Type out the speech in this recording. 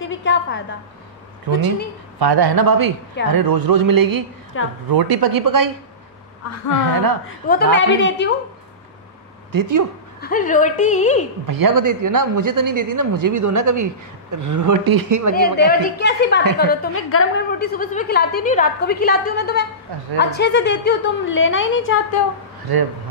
भी क्या फायदा? क्यों नहीं, फायदा है ना भाभी। अरे रोज रोज मिलेगी रोटी पकी पकाई, है ना? वो तो मैं भी देती हूँ। देती हो रोटी? भैया को देती हो ना, मुझे तो नहीं देती ना, मुझे भी दो ना कभी रोटी। देवर जी कैसी बातें करो, तुम्हें गरम गरम रोटी सुबह सुबह खिलाती हूँ, नहीं रात को भी खिलाती हूँ मैं तुम्हें, अच्छे से देती हूँ, तुम लेना ही नहीं चाहते हो। अरे।